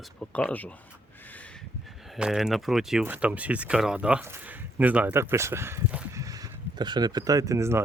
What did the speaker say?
Зараз покажу. Напротив там сільська рада. Не знаю, так пише. Так що не питайте, не знаю.